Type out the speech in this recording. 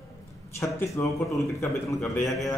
36 लोगों को tool kit का वितरण कर दिया गया।